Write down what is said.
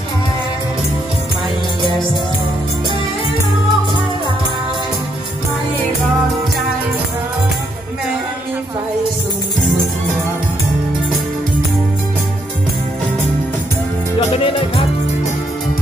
ไม่แยแส แม้โลกทลายไม่ร้อนใจ แม้มีไฟสูงสูง ยกตัวนี้เลยครับ